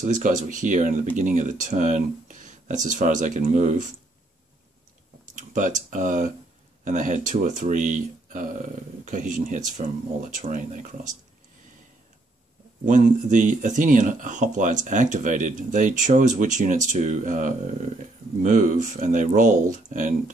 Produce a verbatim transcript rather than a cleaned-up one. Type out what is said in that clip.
So these guys were here, and at the beginning of the turn, that's as far as they can move. But, uh, and they had two or three uh, cohesion hits from all the terrain they crossed. When the Athenian hoplites activated, they chose which units to uh, move, and they rolled, and